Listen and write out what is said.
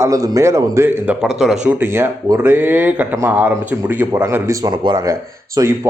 அல்லது மேலே வந்து இந்த படத்தோட ஷூட்டிங்கை ஒரே கட்டமாக ஆரம்பித்து முடிக்க போகிறாங்க, ரிலீஸ் பண்ண போகிறாங்க. ஸோ இப்போ